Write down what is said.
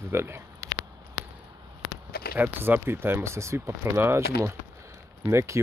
Dalje. Eto, zapitajmo se svi pa pronađimo neki.